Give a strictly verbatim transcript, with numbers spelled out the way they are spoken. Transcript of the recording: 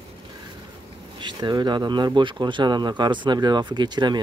İşte öyle adamlar, boş konuşan adamlar, karısına bile lafı geçiremiyor.